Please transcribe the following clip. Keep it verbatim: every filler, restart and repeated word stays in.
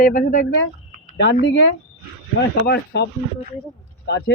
এই পাশে দেখবে ডান দিকে, মানে সবার সব কাছে।